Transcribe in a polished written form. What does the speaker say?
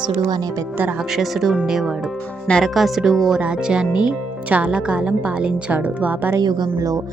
అనే పెద్ద రాక్షసుడు ఉండేవాడు. నరకాసురుడు ఓ రాజ్యాన్ని చాలా కాలం పాలించాడు. ద్వాపర యుగంలో.